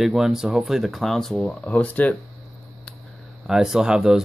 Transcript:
Big one, so hopefully the Clownce will host it. I still have those